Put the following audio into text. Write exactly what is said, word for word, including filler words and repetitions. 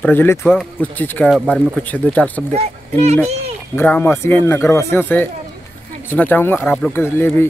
प्रज्वलित हुआ, उस चीज़ का बारे में कुछ दो चार शब्द इन ग्रामवासियों, इन नगरवासियों से सुनना चाहूँगा और आप लोग के लिए भी।